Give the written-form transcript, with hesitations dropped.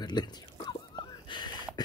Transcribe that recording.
Let you go.